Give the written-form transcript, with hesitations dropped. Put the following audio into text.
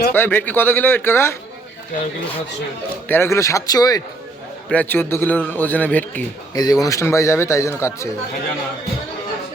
ভাই, ভেটকি কত কিলো ওয়েট কাকা? 13 kilo 700। 13 kilo 700 wait, প্রায় 14 কিলোর ওজনে ভেটকি। এই যে অনুষ্ঠান বাড়ি যাবে তাই জন্য কাটছে।